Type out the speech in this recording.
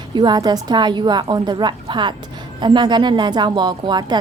You are the star, you are on the right path. အမှန်ကန်တဲ့လမ်းကြောင်းပေါ်ကိုကတက်။